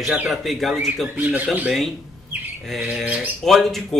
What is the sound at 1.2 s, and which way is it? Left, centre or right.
Speech, right.